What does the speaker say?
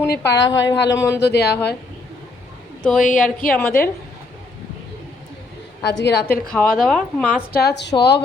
পাড়া হয়, ভালো মন্দ দেওয়া হয়। তো এই আর কি আমাদের আজকে রাতের খাওয়া দাওয়া। মাছ টাছ সব।